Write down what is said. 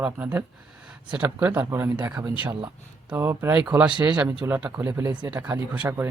আপনাদের set up করে তারপর আমি দেখাবো ইনশাল্লাহ। তো প্রায় খোলা শেষ, আমি চুলাটা খুলে ফেলেছি, এটা খালি খোসা করে।